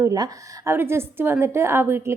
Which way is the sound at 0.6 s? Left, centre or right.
Right.